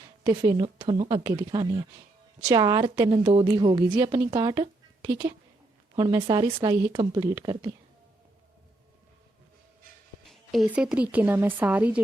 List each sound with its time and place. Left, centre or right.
0.3 s a woman's voice: centre
10.2 s speech: centre